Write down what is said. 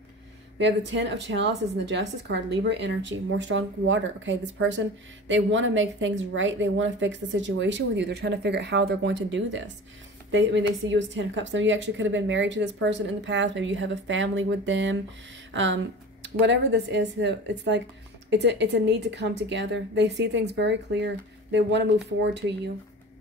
We have the Ten of Chalices and the Justice card, Libra energy, more strong water. Okay, this person, they want to make things right. They want to fix the situation with you. They're trying to figure out how they're going to do this. They see you as Ten of Cups. Some of you actually could have been married to this person in the past. Maybe you have a family with them. Whatever this is, it's like, it's a need to come together. They see things very clear. They want to move forward to you.